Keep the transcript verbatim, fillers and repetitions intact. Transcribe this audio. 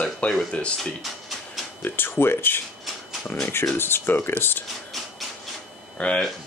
I play with this, the, the twitch. Let me make sure this is focused. Right?